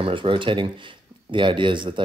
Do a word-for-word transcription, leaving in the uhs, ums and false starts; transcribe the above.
Camera is rotating. The idea is that that